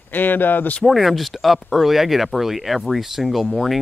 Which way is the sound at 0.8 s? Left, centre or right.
Centre.